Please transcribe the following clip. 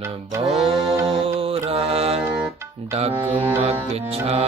بورا ڈگمگ۔